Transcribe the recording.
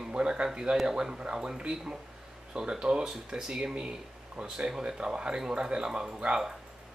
Buena cantidad y a buen ritmo, sobre todo si usted sigue mi consejo de trabajar en horas de la madrugada.